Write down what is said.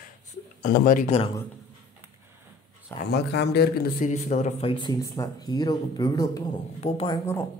அந்த மாதிரிங்கிறாங்க. செம்ம காமெடியாக இருக்குது இந்த சீரீஸில் வர ஃபைட் சீன்ஸ்லாம். ஹீரோவுக்கு பில்டப்லாம் ரொம்ப பயங்கரம்.